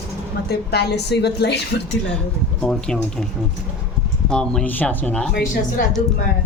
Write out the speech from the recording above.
ಮತ್ತೆ ಪ್ಯಾಲೇಸ್. ಇವತ್ತು ಲೈಟ್ ಬರ್ತಿಲ್ಲ ಅದು. Okay okay okay ಹಾಂ, ಮಹಿಷಾಸುರ. ಮಹಿಷಾಸುರ ಅದು.